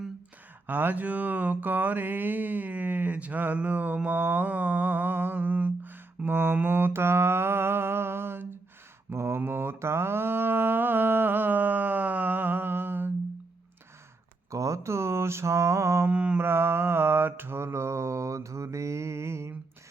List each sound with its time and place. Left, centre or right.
0.7 s mantra: right
14.5 s mantra: right
16.0 s mantra: centre
16.4 s mantra: right